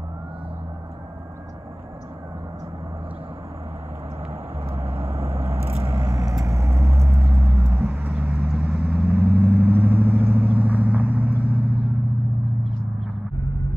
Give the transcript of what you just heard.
(no speech)